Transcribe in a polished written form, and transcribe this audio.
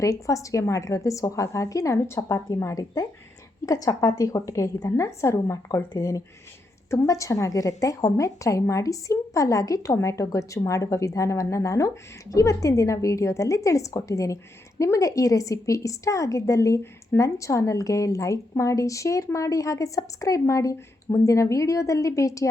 ಬ್ರೇಕ್ಫಾಸ್ಟ್ಗೆ ಮಾಡಿರೋದು, ಸೊ ಹಾಗಾಗಿ ನಾನು ಚಪಾತಿ ಮಾಡಿದ್ದೆ. ಈಗ ಚಪಾತಿ ಹೊಟ್ಟಿಗೆ ಇದನ್ನು ಸರ್ವ್ ಮಾಡ್ಕೊಳ್ತಿದ್ದೀನಿ. ತುಂಬ ಚೆನ್ನಾಗಿರುತ್ತೆ, ಒಮ್ಮೆ ಟ್ರೈ ಮಾಡಿ. ಸಿಂಪಲ್ಲಾಗಿ ಟೊಮೆಟೊ ಗೊಜ್ಜು ಮಾಡುವ ವಿಧಾನವನ್ನು ನಾನು ಇವತ್ತಿನ ದಿನ ವಿಡಿಯೋದಲ್ಲಿ ತಿಳಿಸ್ಕೊಟ್ಟಿದ್ದೀನಿ. ನಿಮಗೆ ಈ ರೆಸಿಪಿ ಇಷ್ಟ ಆಗಿದ್ದಲ್ಲಿ ನನ್ನ ಚಾನಲ್ಗೆ ಲೈಕ್ ಮಾಡಿ, ಶೇರ್ ಮಾಡಿ, ಹಾಗೆ ಸಬ್ಸ್ಕ್ರೈಬ್ ಮಾಡಿ. ಮುಂದಿನ ವಿಡಿಯೋದಲ್ಲಿ ಭೇಟಿ.